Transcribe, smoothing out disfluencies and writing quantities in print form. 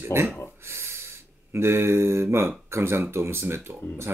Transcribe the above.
でね。で、まあ、かみさんと娘と3